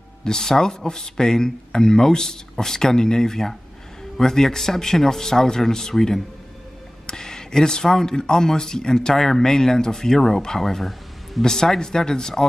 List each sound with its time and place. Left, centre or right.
0.2 s a man's voice: left
10.6 s speech: centre
11.4 s speech: centre